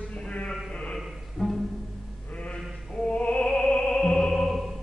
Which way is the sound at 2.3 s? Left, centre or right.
Left.